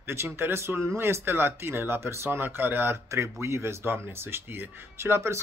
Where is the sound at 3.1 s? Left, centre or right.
Right.